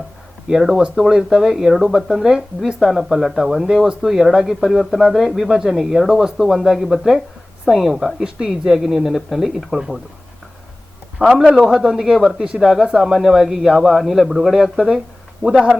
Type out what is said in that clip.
ಎರಡು ವಸ್ತುಗಳು ಇರ್ತವೆ, ಎರಡು ಬತ್ತಂದ್ರೆ ದ್ವಿಸ್ಥಾನ ಪಲ್ಲಟ. ಒಂದೇ ವಸ್ತು ಎರಡಾಗಿ ಪರಿವರ್ತನೆ ಆದರೆ ವಿಭಜನೆ, ಎರಡು ವಸ್ತು ಒಂದಾಗಿ ಬತ್ತರೆ ಸಂಯೋಗ. ಇಷ್ಟು ಈಸಿಯಾಗಿ ನೀವು ನೆನಪಿನಲ್ಲಿ ಇಟ್ಕೊಳ್ಬಹುದು. ಆಮ್ಲ ಲೋಹದೊಂದಿಗೆ ವರ್ತಿಸಿದಾಗ ಸಾಮಾನ್ಯವಾಗಿ ಯಾವ ಅನಿಲ ಬಿಡುಗಡೆಯಾಗ್ತದೆ? ಉದಾಹರಣೆ.